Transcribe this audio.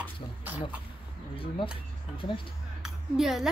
So enough. Is it enough? Are you finished? Yeah.